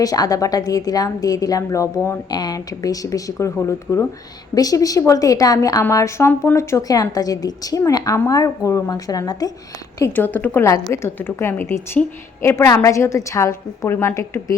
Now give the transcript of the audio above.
আদা বাটা দিয়ে দিলাম লবণ অ্যান্ড বেশি বেশি করে হলুদ গুঁড়ো। বেশি বেশি বলতে এটা আমি আমার সম্পূর্ণ চোখের আন্দাজে দিচ্ছি, মানে আমার গরুর মাংস রান্নাতে ঠিক যতটুকু লাগবে ততটুকুই আমি দিচ্ছি। এরপর আমরা যেহেতু ঝাল পরিমাণটা একটু